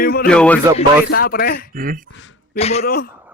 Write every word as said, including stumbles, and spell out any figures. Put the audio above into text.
Yo, what's up, boss? Kita, pre. Hmm? Limuro.